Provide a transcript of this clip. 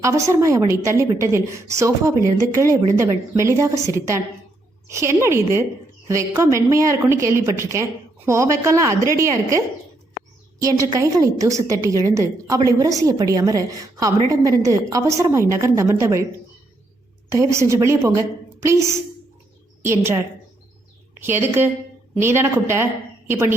அவசரமாய் அவனை தள்ளிவிட்டதில் சோஃபாவிலிருந்து கீழே விழுந்தவன் மெலிதாக சிரித்தான். என்னடி இது, வெக்கம் மென்மையா இருக்கும்னு கேள்விப்பட்டிருக்கேன், ஓ வெக்கம்லாம் அதிரடியா இருக்கு என்று கைகளை தூசு தட்டி எழுந்து அவளை உரசியபடி அமர அவனிடமிருந்து அவசரமாய் நகர்ந்தமர்ந்தவள், தயவு செஞ்சு வெளியே போங்க ப்ளீஸ் என்றாள். எதுக்கு? நீ தானே கூப்பிட்ட, இப்ப நீ